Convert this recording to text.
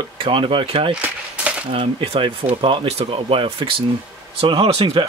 Kind of okay. If they ever fall apart, at least I've got a way of fixing them. So one of the hardest things about